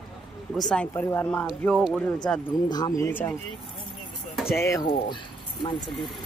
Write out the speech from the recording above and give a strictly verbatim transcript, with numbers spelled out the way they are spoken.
गुसाई परिवारमा ब्यो उड्नु छ, धुमधाम हुन्छ। जय हो मान्छे।